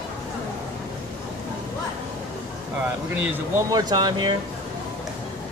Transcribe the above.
All right, we're gonna use it one more time here.